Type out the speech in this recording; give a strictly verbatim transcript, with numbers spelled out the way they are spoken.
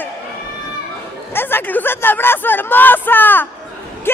¡Esa cruceta de brazo hermosa!